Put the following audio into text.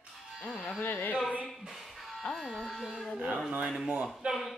I don't know who that is. I don't know who that is. I don't know anymore.